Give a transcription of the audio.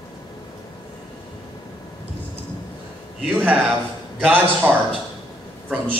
You have God's heart from